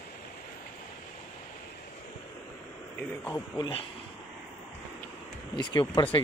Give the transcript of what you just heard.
ये देखो पुल, इसके ऊपर से।